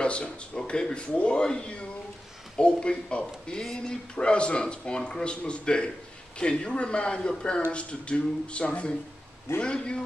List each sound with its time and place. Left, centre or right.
0.0 s speech: left